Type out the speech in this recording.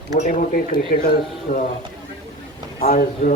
मोठे मोठे क्रिकेटर्स आज.